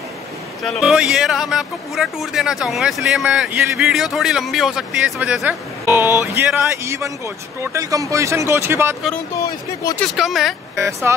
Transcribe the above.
चलो तो ये रहा, मैं आपको पूरा टूर देना चाहूँगा, इसलिए मैं ये वीडियो थोड़ी लंबी हो सकती है इस वजह से। तो ये रहा E1 coach. Total composition coach की बात करूँ तो इसके कोचेस कम है, 7।